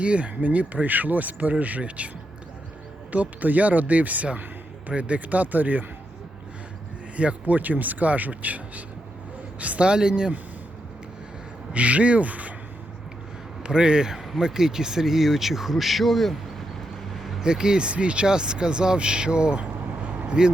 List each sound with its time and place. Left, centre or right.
0.0 s speech: right
3.1 s speech: right
7.2 s speech: right
11.7 s speech: right
13.6 s speech: centre
17.4 s speech: centre
20.0 s vehicle: right